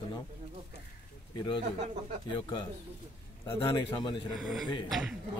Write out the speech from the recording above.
ఈరోజు ఈ యొక్క రథానికి సంబంధించినటువంటి.